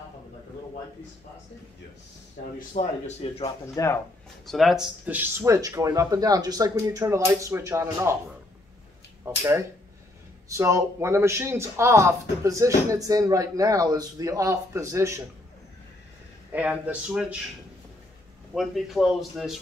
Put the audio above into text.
Of it, like a little white piece of plastic. Yes. Now when you slide it, you'll see it dropping down. So that's the switch going up and down, just like when you turn the light switch on and off. Okay? So when the machine's off, the position it's in right now is the off position. And the switch would be closed this